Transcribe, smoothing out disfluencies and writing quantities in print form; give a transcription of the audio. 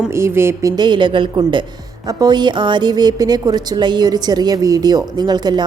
ഈ വേപ്പിൻ്റെ ഇലകൾക്കുണ്ട്. അപ്പോൾ ഈ ആര്യവേപ്പിനെ കുറിച്ചുള്ള ഈ ഒരു ചെറിയ വീഡിയോ നിങ്ങൾക്കെല്ലാ.